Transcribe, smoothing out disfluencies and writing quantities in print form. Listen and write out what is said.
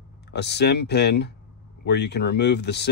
A SIM pin where you can remove the